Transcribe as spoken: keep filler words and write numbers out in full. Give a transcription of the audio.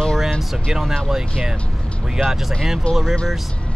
Lower end, so get on that while you can. We got just a handful of rivers.